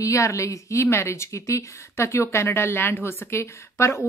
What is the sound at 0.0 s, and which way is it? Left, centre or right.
A woman's voice, left.